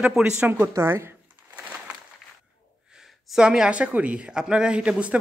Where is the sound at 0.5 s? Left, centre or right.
Right.